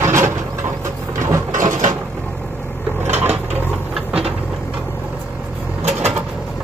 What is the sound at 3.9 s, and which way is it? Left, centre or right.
Vehicle, centre.